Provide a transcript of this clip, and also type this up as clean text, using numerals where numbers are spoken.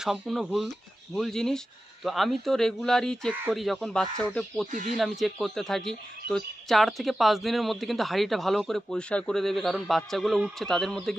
সম্পূর্ণ ভুল ভুল জিনিস। তো আমি তো রেগুলারই চেক করি, যখন বাচ্চা ওঠে প্রতিদিন আমি চেক করতে থাকি। তো 4 থেকে 5 দিনের মধ্যে কিন্তু হাঁড়িটা ভালো করে পরিষ্কার করে দেবে, কারণ বাচ্চাগুলো উঠছে তাদের মধ্যে।